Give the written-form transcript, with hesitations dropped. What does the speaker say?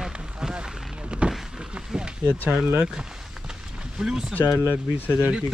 ये 4,20,000 की।